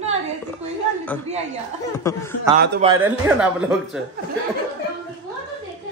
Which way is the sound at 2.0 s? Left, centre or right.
Centre.